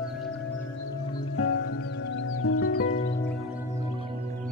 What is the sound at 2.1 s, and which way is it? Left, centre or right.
Music, left.